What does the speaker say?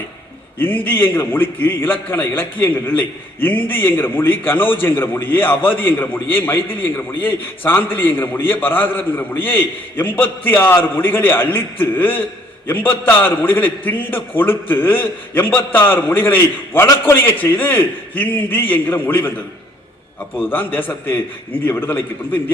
இந்தி என்கிற மொழிக்கு இலக்கண இலக்கியங்கள் இல்லை. இந்தி என்கிற மொழி கனோஜ் என்கிற மொழியை, அவதி என்கிற மொழியை, மைதிலி என்கிற மொழியை, சாந்திலி என்கிற மொழியை, பராகரம் என்கிற மொழியை 86 மொழிகளை அழித்து, 86 மொழிகளை திண்டு கொளுத்து, 86 மொழிகளை வழக்கொழிய செய்து ஹிந்தி என்கிற மொழி வந்தது. அப்போதுதான் தேசத்தை இந்திய விடுதலைக்கு பின்பு இந்திய